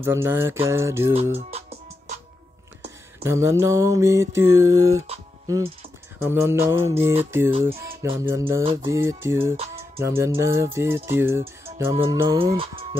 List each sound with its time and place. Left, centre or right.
0.0 s music: centre
1.5 s music: right
3.3 s music: centre
5.0 s a sound: right
6.2 s music: centre